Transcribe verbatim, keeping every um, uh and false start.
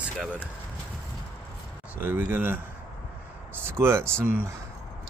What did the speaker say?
Scabbard. So we're gonna squirt some.